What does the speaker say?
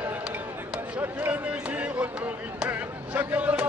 Chaque mesure autoritaire, chaque.